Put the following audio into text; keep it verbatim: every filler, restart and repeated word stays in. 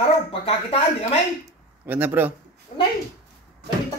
Araw, pagkakitaan, di kamay. Wala na, bro. Nay. Sabi.